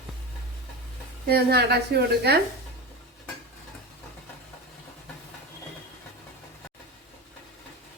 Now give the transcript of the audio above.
ഇതൊന്ന് അടച്ചു കൊടുക്കാം.